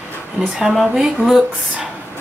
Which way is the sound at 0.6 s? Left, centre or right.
Centre.